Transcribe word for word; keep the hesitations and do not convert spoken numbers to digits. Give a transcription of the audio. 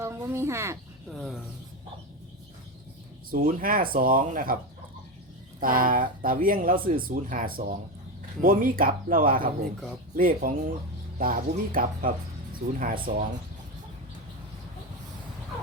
องบ่มีหัก เออ ศูนย์ห้าสองนะครับ ตาตาเวียงแล้วซื้อศูนย์ห้าสองบ่มีกลับแล้วว่าครับผม มีกลับ เลขของตาบ่มีกลับครับศูนย์ห้าสอง